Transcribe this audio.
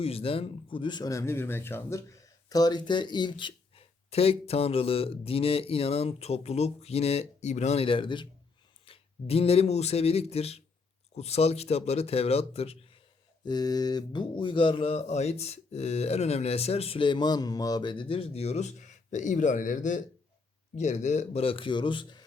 Yüzden Kudüs önemli bir mekandır. Tarihte ilk tek tanrılı dine inanan topluluk yine İbranilerdir. Dinleri Museviliktir. Kutsal kitapları Tevrat'tır. Bu uygarlığa ait en önemli eser Süleyman Mabedi'dir diyoruz. Ve İbranileri de geride bırakıyoruz.